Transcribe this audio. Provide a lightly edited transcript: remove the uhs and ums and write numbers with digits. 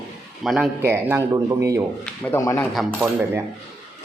มานั่งแกะนั่งดุนพวกนี้อยู่ ไม่ต้องมานั่งทำฟอนต์แบบเนี้ย